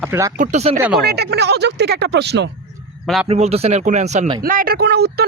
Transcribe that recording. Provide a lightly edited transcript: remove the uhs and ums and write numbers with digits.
আপনি রাগ করতেছেন কেন? এটা মানে অযৌক্তিক একটা প্রশ্ন। মানে আপনি বলতেছেন এর কোনো অ্যান্সার নাই? না, এটার কোনো উত্তর।